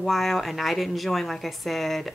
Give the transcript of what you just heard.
While, and I didn't join, like I said,